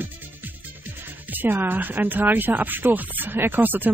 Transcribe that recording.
Tja, ein tragischer Absturz. Er kostete